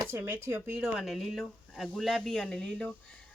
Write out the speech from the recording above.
છે મેથીયો પીળો અને લીલો, આ ગુલાબી અને લીલો.